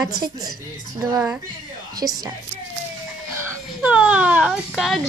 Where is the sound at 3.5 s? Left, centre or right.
Centre.